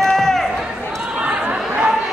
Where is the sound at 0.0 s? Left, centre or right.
Centre.